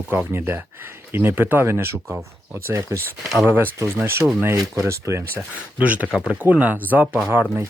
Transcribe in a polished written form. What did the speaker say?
Шукав ніде. І не питав, і не шукав. Оце якось АВВ 100 знайшов, нею користуємося. Дуже така прикольна, запах гарний.